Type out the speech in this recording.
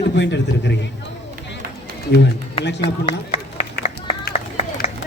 Point எடுத்திருக்கிறீங்க Yuvan. நல்லா clap பண்ணலாம்.